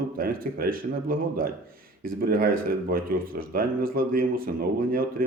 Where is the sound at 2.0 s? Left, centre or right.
Right.